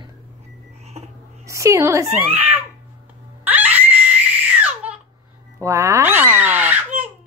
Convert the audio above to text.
She didn't listen. Wow.